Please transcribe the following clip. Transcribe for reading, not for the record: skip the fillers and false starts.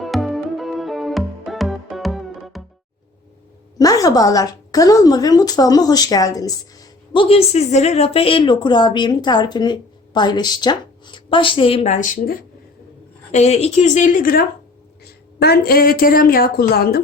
Merhabalar, kanalıma ve mutfağıma hoş geldiniz. Bugün sizlere Raffaello kurabiyemin tarifini paylaşacağım. Başlayayım ben şimdi. 250 gram ben tereyağı kullandım.